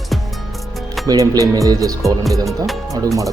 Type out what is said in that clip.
Medium flame మీద చేసుకోవాలండి ఇదంతా. అడుగు.